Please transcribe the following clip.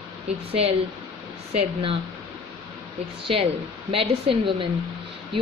Ixchel, Sedna, Ixchel, medicine woman.